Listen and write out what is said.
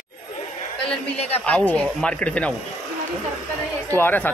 Colour मिलेगा. आओ, market से ना. तू आ रहा है साथ.